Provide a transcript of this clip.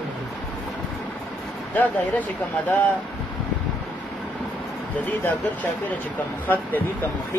دا دایره چې کومه ده، د دې دا ګرد چاپېره چې کوم خط دی، دې ته محیط.